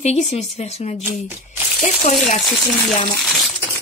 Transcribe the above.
Fighissimi questi personaggi. E poi, ragazzi, prendiamo.